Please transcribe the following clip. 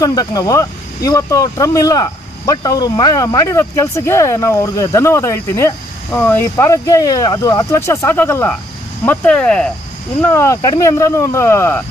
ಬೇಕು ನಾವು. ಇವತ್ತು ಟ್ರಮ್ ಇಲ್ಲ, ಬಟ್ ಅವರು ಮಾಡಿರೋ ಕೆಲಸಕ್ಕೆ ನಾವು ಅವ್ರಿಗೆ ಧನ್ಯವಾದ ಹೇಳ್ತೀನಿ. ಈ ಪಾರ್ಕ್ಗೆ ಅದು 10 ಲಕ್ಷ ಸಾಕಾಗಲ್ಲ, ಮತ್ತೆ ಇನ್ನು ಕಡಿಮೆ ಅಂದ್ರೂ ಒಂದು.